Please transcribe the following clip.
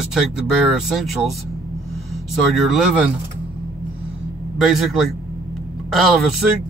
Take the bare essentials. So you're living basically out of a